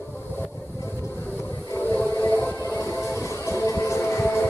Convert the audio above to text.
(no speech)